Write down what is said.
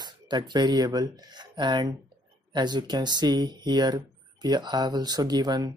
that variable. And as you can see here, we have also given